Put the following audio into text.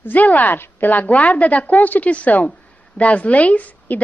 Zelar pela guarda da Constituição, das leis e